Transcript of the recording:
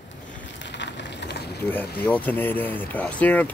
We do have the alternator and the power steering.